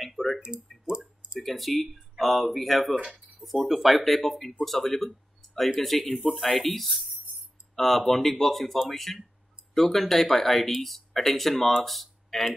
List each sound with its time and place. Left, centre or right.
0.0 s a sound: centre
0.4 s speech: right
1.4 s speech: centre